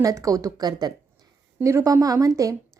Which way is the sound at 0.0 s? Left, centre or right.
Right.